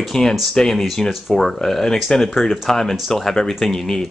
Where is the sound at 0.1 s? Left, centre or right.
Centre.